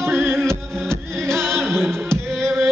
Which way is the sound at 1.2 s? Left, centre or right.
Centre.